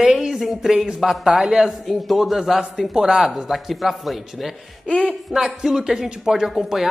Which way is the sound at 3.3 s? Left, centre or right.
Centre.